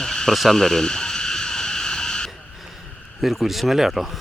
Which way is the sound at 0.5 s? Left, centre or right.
Centre.